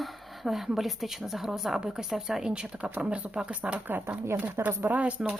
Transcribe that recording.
Балістична загроза або якась вся інша така мерзопакисна ракета. Я в них не розбираюсь, але.